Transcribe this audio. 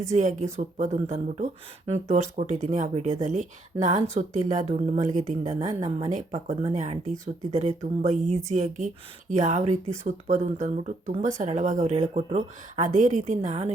ಈಸಿಯಾಗಿ ಸುತ್ಬೋದು ಅಂತಂದ್ಬಿಟ್ಟು ತೋರಿಸ್ಕೊಟ್ಟಿದ್ದೀನಿ ಆ ವಿಡಿಯೋದಲ್ಲಿ. ನಾನು ಸುತ್ತಿಲ್ಲ ದುಂಡು ಮಲ್ಲಿಗೆ ದಿಂಡನ್ನು, ನಮ್ಮ ಮನೆ ಪಕ್ಕದ ಮನೆ ಆಂಟಿ ಸುತ್ತಿದ್ದಾರೆ. ತುಂಬ ಈಸಿಯಾಗಿ ಯಾವ ರೀತಿ ಸುತ್ಬೋದು ಅಂತಂದ್ಬಿಟ್ಟು ತುಂಬ ಸರಳವಾಗಿ ಅವ್ರು ಹೇಳ್ಕೊಟ್ರು. ಅದೇ ರೀತಿ ನಾನು.